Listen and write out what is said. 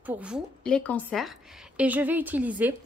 Pour vous, les cancers. Et je vais utiliser